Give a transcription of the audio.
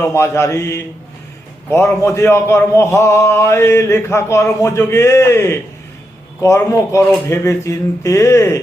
মাঝারি। কর্ম যে অকর্ম হয় লেখা কর্মযোগে, কর্ম করো ভেবে চিনতে।